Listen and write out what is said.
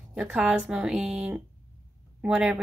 Your Cosmo ink, whatever.